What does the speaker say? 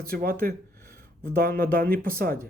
Працювати на даній посаді.